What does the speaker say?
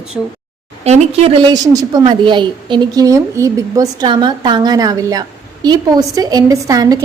എനിക്ക് ഈ റിലേഷൻഷിപ്പ് മതിയായി. എനിക്കിനിയും ഈ big boss drama താങ്ങാനാവില്ല. ഈ പോസ്റ്റ് എന്റെ സ്റ്റാൻഡ്.